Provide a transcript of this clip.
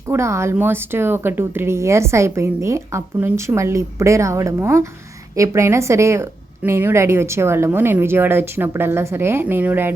కూడా ఆల్మోస్ట్ ఒక 2-3 ఇయర్స్ అయిపోయింది. అప్పటి నుంచి మళ్ళీ ఇప్పుడే రావడము. ఎప్పుడైనా సరే నేను డాడీ వచ్చేవాళ్ళము. నేను విజయవాడ వచ్చినప్పుడల్లా సరే నేను డాడీ.